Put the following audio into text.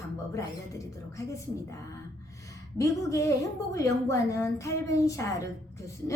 방법을 알려드리도록 하겠습니다. 미국의 행복을 연구하는 탈벤샤르 교수는